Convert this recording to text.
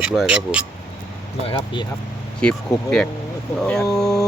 บร้อยครับผม หน่อยครับพี่ครับ คลิปคุกแตก โอ้ยคุกแตก โอ้